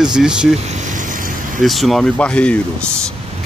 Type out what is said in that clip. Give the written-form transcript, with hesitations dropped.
Existe este nome Barreiros.